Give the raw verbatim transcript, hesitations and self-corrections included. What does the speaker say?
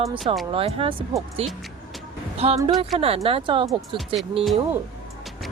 อม สองร้อยห้าสิบหก จิก พร้อมด้วยขนาดหน้าจอ หกจุดเจ็ด นิ้ว